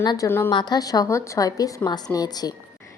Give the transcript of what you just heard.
রান্নার জন্য মাথা সহ 6 পিস মাছ নিয়েছি।